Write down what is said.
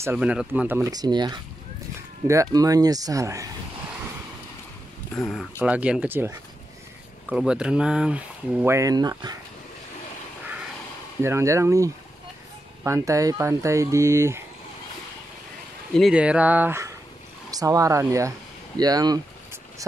Menyesal bener teman-teman di sini ya. Nggak menyesal. Nah, kelagian kecil. Kalau buat renang, enak. Jarang-jarang nih pantai-pantai di ini daerah Sawaran ya, yang